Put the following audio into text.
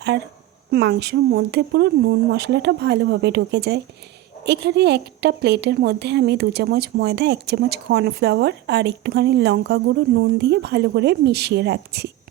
আর মাংসের মধ্যে পুরো নুন মশলাটা ভালোভাবে ঢুকে যায়। এখানে একটা প্লেটের মধ্যে আমি 2 চামচ ময়দা, 1 চামচ কর্নফ্লাওয়ার আর একটুখানি লঙ্কা গুঁড়ো, নুন দিয়ে ভালো করে মিশিয়ে রাখছি।